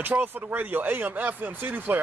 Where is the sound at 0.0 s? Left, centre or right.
Right.